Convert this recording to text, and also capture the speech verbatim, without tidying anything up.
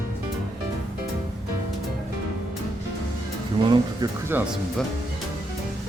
규모는 그렇게 크지 않습니다.